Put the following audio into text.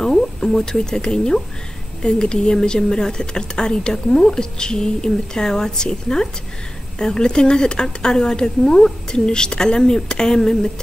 ሞቶ የተገኘው። እንግዲህ የመጀመሪያው ተጠርጣሪ ደግሞ እቺ የምታየዋት ሴት ናት። ሁለተኛ ተጠርጣሪዋ ደግሞ ትንሽ ጠየም የምትል።